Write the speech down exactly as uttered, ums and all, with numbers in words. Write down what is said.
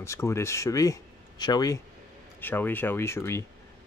Screw this, should we? Shall we? Shall we? Shall we? Should we?